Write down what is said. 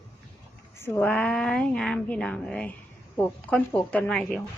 สวยงามพี่น้องเอ้ย คนปลูกต้นไม้สิ